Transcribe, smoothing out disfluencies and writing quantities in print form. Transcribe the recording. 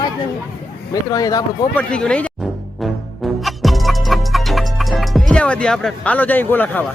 મિત્રો, અહીંયા તો આપણું પોપટ થઈ ગયું, નહીં જવા દે આપણે. હાલો જઈ ગોલા ખાવા.